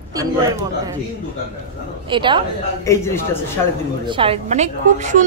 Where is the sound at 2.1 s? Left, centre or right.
Centre.